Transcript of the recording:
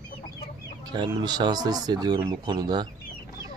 Kendimi şanslı hissediyorum bu konuda.